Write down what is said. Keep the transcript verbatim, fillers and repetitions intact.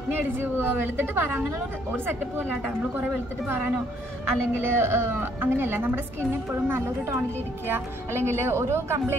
അടിച്ച് പോവുക, വെളുത്തിട്ട് പാറാ, അങ്ങനെയുള്ള ഒരു സെറ്റപ്പും അല്ല കേട്ടോ. നമ്മൾ കുറേ വെളുത്തിട്ട് പാറാനോ അല്ലെങ്കിൽ അങ്ങനെയല്ല. നമ്മുടെ സ്കിൻ എപ്പോഴും നല്ലൊരു ടോണിലിരിക്കുക, അല്ലെങ്കിൽ ഒരു കംപ്ലൈൻറ്റ്.